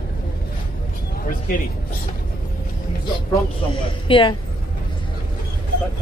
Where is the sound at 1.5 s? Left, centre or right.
Left.